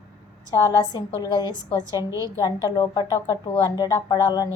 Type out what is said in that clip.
చాలా సింపుల్గా చేసుకోవచ్చండి. గంట లోపల ఒక 200 అప్పడాలని.